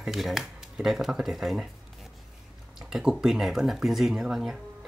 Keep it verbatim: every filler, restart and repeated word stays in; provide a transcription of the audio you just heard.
Cái gì đấy. Thì đây các bác có thể thấy này, cái cục pin này vẫn là pin zin nhé các bác nhé.